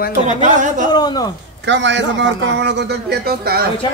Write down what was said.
¿Como mira futuro o no? Cama, eso mejor comámonos con tortilla tostada.